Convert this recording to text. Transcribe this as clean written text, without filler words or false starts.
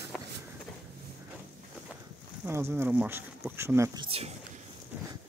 Магазин "Ромашка" поки що не працює.